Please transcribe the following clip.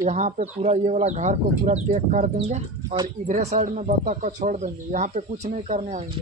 यहाँ पे पूरा ये वाला घर को पूरा पैक कर देंगे और इधर साइड में बतख को छोड़ देंगे, यहाँ पे कुछ नहीं करने आएंगे।